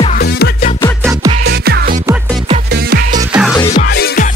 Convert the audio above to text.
Everybody.